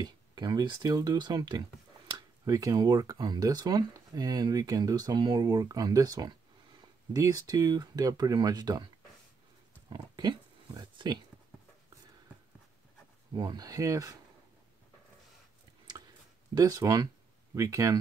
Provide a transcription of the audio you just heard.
Can we still do something? We can work on this one, and we can do some more work on this one. These two, they are pretty much done. Okay, let's see. 1/2. This one we can